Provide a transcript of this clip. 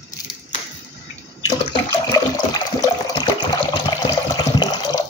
(no speech)